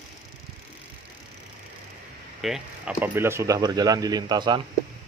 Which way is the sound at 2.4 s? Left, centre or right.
Centre.